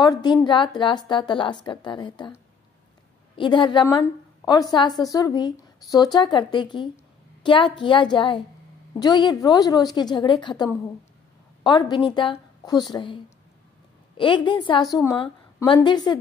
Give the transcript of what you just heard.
और दिन रात रास्ता तलाश करता रहता। इधर रमन और सास ससुर भी सोचा करते कि क्या किया जाए जो ये रोज रोज के झगड़े खत्म हो और विनीता खुश रहे। एक दिन सासू माँ मंदिर से।